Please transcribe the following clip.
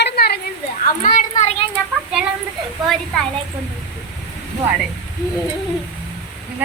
കിടന്നുറങ്ങുന്നത്. അമ്മ കിടന്നുറങ്ങിയാൽ ഞാൻ പച്ചവെള്ളം കോരി തലേ കൊണ്ടു. എന്തുവാടേ?